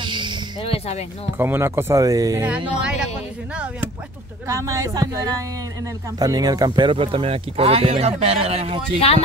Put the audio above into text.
Pero esa vez no. Como una cosa de... No, aire acondicionado habían puesto usted. Cama esa no era en el campero. También en el campero, pero también aquí creo que tienen. El campero era esa chica.